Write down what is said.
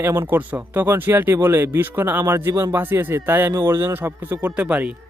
এমন করছো? তখন শিয়ালটি বলে, বিষকণা আমার জীবন বাঁচিয়েছে, তাই আমি ওর জন্য সবকিছু করতে পারি।